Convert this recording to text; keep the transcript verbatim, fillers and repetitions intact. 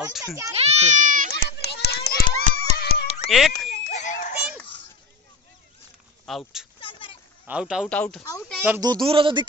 Out. एक out out out out. Sir दूर दूर हो तो दिक्कत।